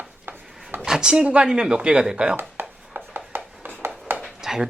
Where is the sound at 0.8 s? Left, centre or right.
Centre.